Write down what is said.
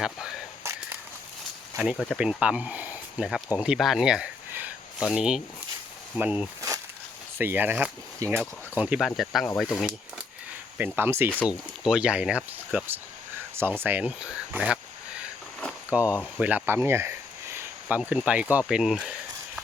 ครับ อันนี้ก็จะเป็นปั๊มนะครับของที่บ้านเนี่ย ตอนนี้ มัน เสียนะครับ จริงแล้วของที่บ้านจะตั้งเอาไว้ตรงนี้ เป็นปั๊มสี่สูบตัวใหญ่นะครับ เกือบ200,000นะครับ ก็เวลาปั๊มเนี่ย ปั๊มขึ้นไปก็เป็น